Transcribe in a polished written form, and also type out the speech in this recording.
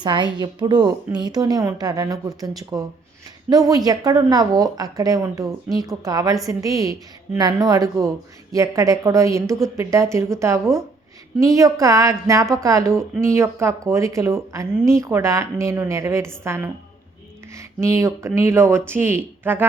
సాయి ఎప్పుడూ నీతోనే ఉంటాడని గుర్తుంచుకో. నువ్వు ఎక్కడున్నావో అక్కడే ఉండు. నీకు కావాల్సింది నన్ను అడుగు. ఎక్కడెక్కడో ఎందుకు బిడ్డ తిరుగుతావు? నీ యొక్క జ్ఞాపకాలు, నీ యొక్క కోరికలు అన్నీ కూడా నేను నెరవేరుస్తాను. నీలో వచ్చి.